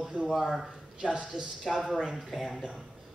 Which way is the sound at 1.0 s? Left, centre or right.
Right.